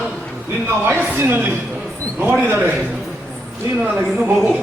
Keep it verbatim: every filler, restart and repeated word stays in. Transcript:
ನಿನ್ನ ವಯಸ್ಸಿನಲ್ಲಿ ನೋಡಿದರೆ ನೀನು ನನಗಿನ್ನು ಮಗು.